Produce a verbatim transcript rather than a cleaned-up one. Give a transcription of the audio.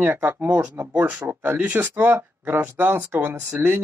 Как можно большего количества гражданского населения.